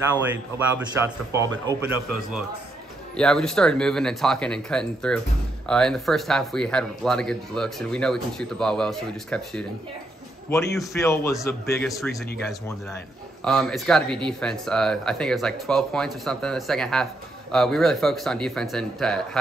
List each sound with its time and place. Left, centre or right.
1.3 s a man's voice: centre